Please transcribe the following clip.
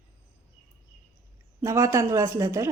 नवा तांदूळ असला तर.